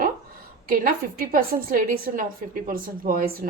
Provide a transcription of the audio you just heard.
ఓకేనా? 50% లేడీస్ ఉన్నారు, 50% బాయ్స్ ఉన్నారు.